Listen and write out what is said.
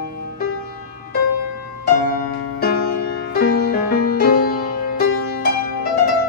(no speech)